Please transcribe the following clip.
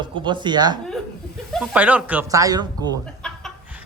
กูบ่เสีย มึงไปโลดเกือบซ้ายอยู่นำกู